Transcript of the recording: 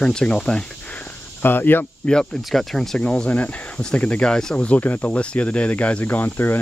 Turn signal thing. Yep, it's got turn signals in it. I was thinking the guys, I was looking at the list the other day, the guys had gone through and